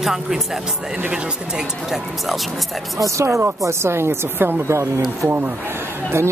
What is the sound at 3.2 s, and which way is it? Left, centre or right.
Speech, right.